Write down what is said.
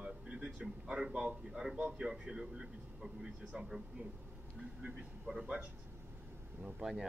Перед этим о рыбалке. О рыбалке я вообще любитель поговорить, я сам, ну, любитель порыбачить. Ну, понятно.